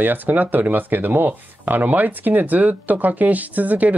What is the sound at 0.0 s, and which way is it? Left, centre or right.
Speech, right.